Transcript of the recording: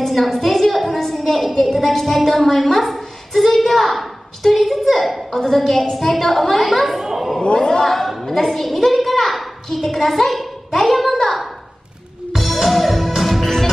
ちのステージを楽しんでいっていただきたいと思います。続いては一人ずつお届けしたいと思います。まずは私、緑から聴いてください。ダイヤモンド。